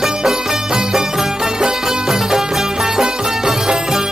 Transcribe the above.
(no speech)